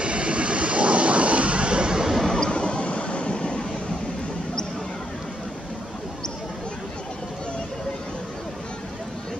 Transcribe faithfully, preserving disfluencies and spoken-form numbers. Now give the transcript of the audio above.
(no speech)